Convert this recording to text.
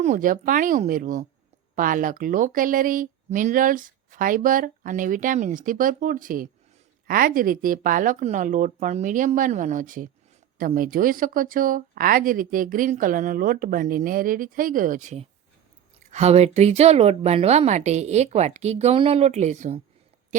મુજબ પાણી ઉમેરવું. પાલક લો calorie, minerals, fibre અને વિટામિન્સથી ભરપૂર છે. આ જ રીતે પાલકનો લોટ પણ મીડિયમ બાંધવાનો છે. તમે જોઈ શકો છો, આ જ રીતે ગ્રીન કલરનો લોટ બાંધીને રેડી થઈ ગયો છે. હવે ત્રીજો લોટ બાંધવા માટે એક વાટકી ઘઉંનો લોટ લઈશું.